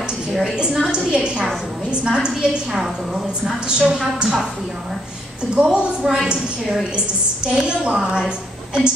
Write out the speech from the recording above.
To carry is not to be a cowboy, it's not to be a cowgirl, it's not to show how tough we are. The goal of right to carry is to stay alive until